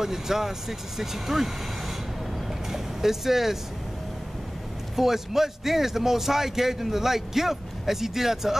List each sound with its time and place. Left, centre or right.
0.0 s speech: centre
4.9 s speech: centre